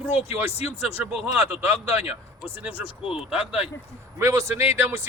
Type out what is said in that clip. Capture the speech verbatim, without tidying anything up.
Років, а сім це вже багато, так, Даня? Восени вже в школу, так, Даня? Ми восени йдемо.